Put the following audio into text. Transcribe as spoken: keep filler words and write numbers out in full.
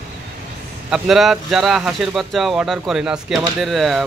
আপনারা যারা হাঁসের বাচ্চা অর্ডার করেন, আজকে আমাদের।